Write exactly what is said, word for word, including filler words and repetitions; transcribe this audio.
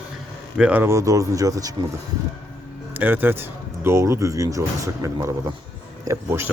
Ve arabada doğru düzgün civata çıkmadı. Evet evet, doğru düzgün civata sökmedim arabadan. Hep boşta.